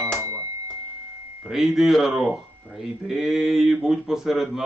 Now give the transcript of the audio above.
Прийди, Рарог, прийди і будь посеред нас.